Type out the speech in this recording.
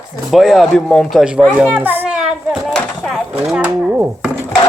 Bayağı bir montaj var yalnız. Bana yardım et şarkı. Oo.